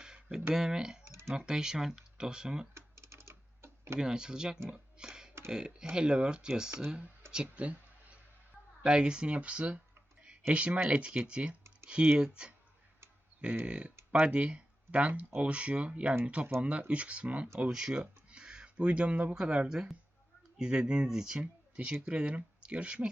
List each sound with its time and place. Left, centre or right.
0.0 s a sound: centre
0.5 s speech: centre
1.0 s computer keyboard: right
1.3 s speech: centre
2.7 s typing: right
3.9 s speech: centre
4.7 s a sound: centre
5.5 s speech: centre
7.4 s a sound: right
8.8 s speech: centre
13.7 s speech: right
17.7 s speech: centre